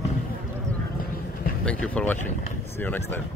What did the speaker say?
Thank you for watching. See you next time.